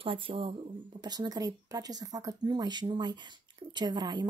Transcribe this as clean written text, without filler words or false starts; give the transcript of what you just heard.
O persoană care îi place să facă numai și numai ce vrea.